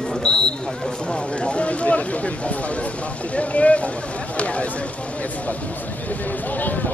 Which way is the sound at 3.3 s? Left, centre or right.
Left.